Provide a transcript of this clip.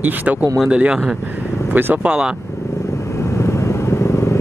Ixi, tá o comando ali, ó. Foi só falar.